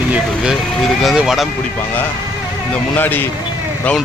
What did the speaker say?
இருக்கு. இதுக்கு வந்து வடம் பிடிப்பாங்க. இந்த முன்னாடி ரவுண்ட்.